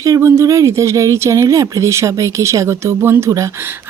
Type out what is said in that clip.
নমস্কার বন্ধুরা, রিতাস ডায়েরি চ্যানেলে আপনাদের সবাইকে স্বাগত। বন্ধুরা,